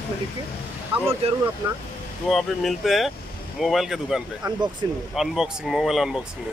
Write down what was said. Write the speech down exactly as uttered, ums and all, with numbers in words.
में लिखिए, हम लोग जरूर अपना। तो अभी मिलते हैं मोबाइल के दुकान पे, अनबॉक्सिंग में, unboxing, mobile unboxing में।